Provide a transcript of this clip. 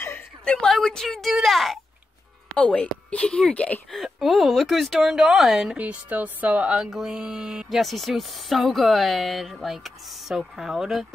Then why would you do that? Oh wait, you're gay. Ooh, look who's turned on. He's still so ugly. Yes, he's doing so good. Like, so proud.